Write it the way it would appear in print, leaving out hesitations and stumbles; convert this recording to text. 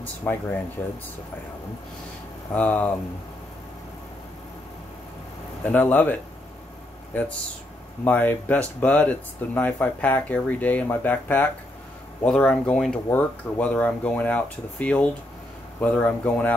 My grandkids, if I have them. And I love it. It's my best bud. It's the knife I pack every day in my backpack, whether I'm going to work or whether I'm going out to the field, whether I'm going out.